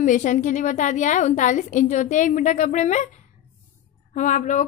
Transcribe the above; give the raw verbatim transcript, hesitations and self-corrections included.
Mason के लिए बता दिया है, उनतालीस इंच होते हैं एक मीटर कपड़े में। हम आप लोगों।